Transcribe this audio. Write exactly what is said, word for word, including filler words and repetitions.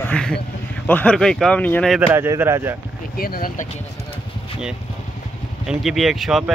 और कोई काम नहीं है ना। इधर आ जा, इधर आ जा। ये इनकी भी एक शॉप है।